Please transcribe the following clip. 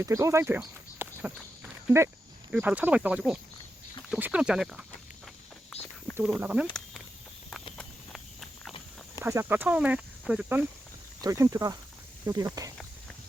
밑에도 사이트예요. 근데 여기 바로 차도가 있어가지고 조금 시끄럽지 않을까. 이쪽으로 올라가면 다시 아까 처음에 보여줬던 저희 텐트가 여기 이렇게.